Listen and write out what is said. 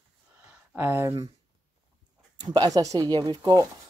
But as I say, yeah, we've got